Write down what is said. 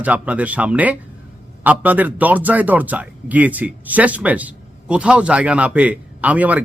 আপনাদের সামনে আপনাদের দরজায় দরজায় গিয়েছি, শেষমেশ কোথাও জায়গা না পেয়ে আমি আমার।